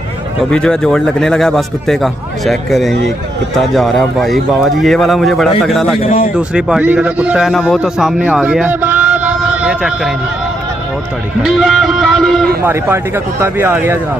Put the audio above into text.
तो अभी जो है जोड़ लगने लगा है बस कुत्ते का। चेक करें जी, कुत्ता जा रहा है भाई। बाबा जी, ये वाला मुझे बड़ा तगड़ा लग रहा है। दूसरी पार्टी का जो कुत्ता है ना, वो तो सामने आ गया है। ये चेक करें जी, बहुत तगड़ी। हमारी पार्टी का कुत्ता भी आ गया जनाब।